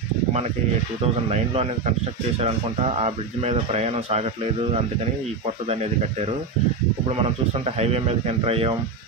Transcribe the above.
మనకి 2009లో అనేది కన్స్ట్రక్ట్ చేశారనుకుంటా. ఆ బ్రిడ్జ్ మీద ప్రయాణం సాగట్లేదు, అందుకని ఈ కొత్తది అనేది కట్టారు. ఇప్పుడు మనం చూస్తుంటే హైవే మీదకి ఎంటర్ అయ్యాం.